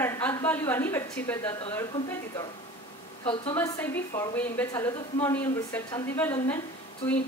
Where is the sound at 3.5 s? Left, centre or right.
Centre.